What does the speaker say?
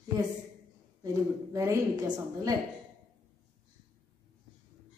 Yes, very good. വിലയിൽ വ്യത്യാസമുണ്ട് അല്ലേ?